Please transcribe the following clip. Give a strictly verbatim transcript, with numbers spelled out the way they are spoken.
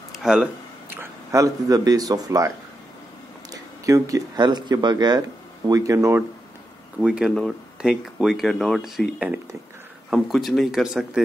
Health health is the base of life, क्योंकि health के बगैर we can not we can not think, we can not see anything. हम कुछ नहीं कर सकते।